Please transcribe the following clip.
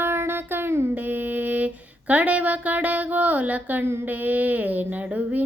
ಕಂಡೆ, ಕಡೆವ ಕಡಗೋಲ ಕಂಡೆ, ನಡುವಿನ.